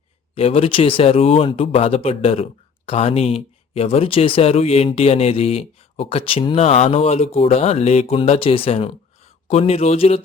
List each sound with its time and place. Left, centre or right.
0.3 s a man's voice: left